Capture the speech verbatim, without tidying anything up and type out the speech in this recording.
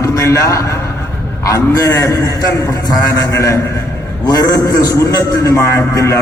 ില്ല. അങ്ങനെ പുത്തൻ പ്രസ്ഥാനങ്ങളെ വെറുത്ത് സുന്നത്ത് ജമാഅത്തിൽ.